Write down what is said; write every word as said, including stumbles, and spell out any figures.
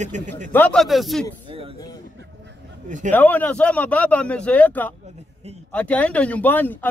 Baba the sixth. Na wewe unasema baba amezeeka ati aende nyumbani.